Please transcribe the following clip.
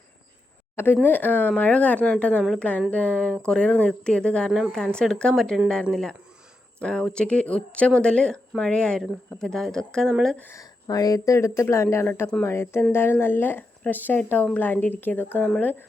അപ്പോൾ ഇന്ന് മഴ കാരണമാണ് കേട്ടോ നമ്മൾ പ്ലാന്റ് കൊറിയർ നിർത്തിയത്. കാരണം പ്ലാന്റ്സ് എടുക്കാൻ പറ്റുന്നുണ്ടായിരുന്നില്ല. ഉച്ച മുതൽ മഴയായിരുന്നു. അപ്പോൾ ഇതൊക്കെ നമ്മൾ മഴയത്ത് എടുത്ത പ്ലാന്റാണ് കേട്ടോ. അപ്പോൾ മഴയത്ത് എന്തായാലും നല്ല ഫ്രഷ് ആയിട്ടാവും പ്ലാന്റ് ഇരിക്കുക. ഇതൊക്കെ നമ്മൾ.